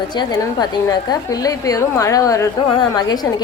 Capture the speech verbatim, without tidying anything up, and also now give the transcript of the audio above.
அது என்னென்னு பார்த்தீங்கன்னாக்கா, பிள்ளை பேரும் மழை வர்றதும் வந்து மகேஷனுக்கு.